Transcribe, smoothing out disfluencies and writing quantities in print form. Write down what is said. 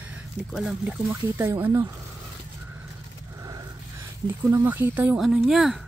Hindi ko alam, hindi ko makita yung ano. Hindi ko na makita yung ano niya.